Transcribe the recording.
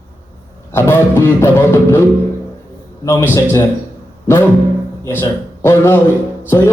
About the Davao Plate? No, Mr. Chair. No? Yes, sir. Oh, no. So you